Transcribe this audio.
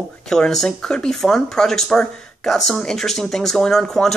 Killer Instinct could be fun. Project Spark got some interesting things going on.